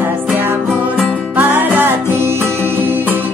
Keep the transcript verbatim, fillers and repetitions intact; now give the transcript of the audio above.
De amor para ti.